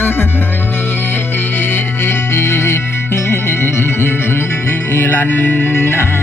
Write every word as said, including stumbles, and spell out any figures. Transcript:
ลันนา